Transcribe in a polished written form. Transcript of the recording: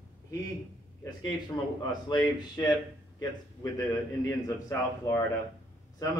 He escapes from a slave ship, gets with the Indians of South Florida. Some